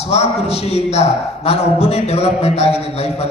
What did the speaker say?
ಸ್ವಕೃಷಿಯಿಂದ ನಾನು ಒಬ್ಬನೇ ಡೆವಲಪ್ಮೆಂಟ್ ಆಗಿದ್ದೀನಿ ಲೈಫಲ್ಲಿ.